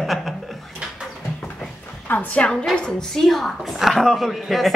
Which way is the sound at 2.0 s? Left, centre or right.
Left.